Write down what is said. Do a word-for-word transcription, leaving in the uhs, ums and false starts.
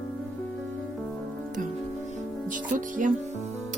Так, значить, тут є.